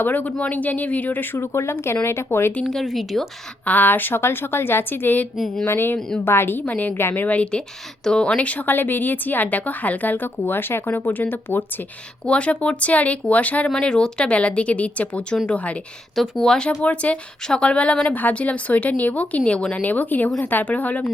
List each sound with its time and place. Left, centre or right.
0.0 s a woman's voice: left
1.4 s speech: left
2.6 s speech: centre
3.7 s a woman's voice: left
7.3 s a woman's voice: left
12.2 s speech: left
13.7 s speech: centre
16.1 s speech: centre
16.8 s speech: left
18.1 s a woman's voice: left